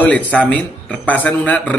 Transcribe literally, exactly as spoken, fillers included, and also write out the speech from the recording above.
El examen, pasan una